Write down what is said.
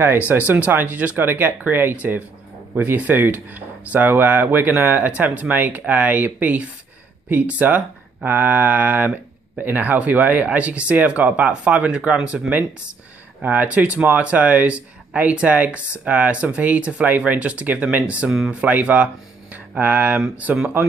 Okay, so sometimes you just got to get creative with your food. So we're going to attempt to make a beef pizza, but in a healthy way. As you can see, I've got about 500 grams of mince, 2 tomatoes, 8 eggs, some fajita flavouring just to give the mince some flavour, some